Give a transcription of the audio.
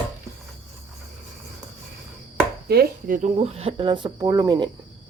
Okey, kita tunggu dalam 10 minit.